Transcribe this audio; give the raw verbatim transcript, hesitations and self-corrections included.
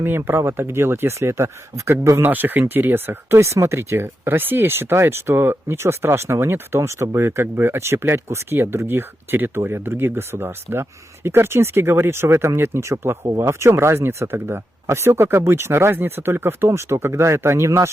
Имеем право так делать, если это в- как бы в наших интересах. То есть, смотрите, Россия считает, что ничего страшного нет в том, чтобы как бы отщеплять куски от других территорий, от других государств, да. И Корчинский говорит, что в этом нет ничего плохого. А в чем разница тогда? А все как обычно. Разница только в том, что когда это не в наших